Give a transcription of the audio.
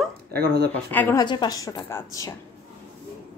11,500। 11,500 টাকা। আচ্ছা।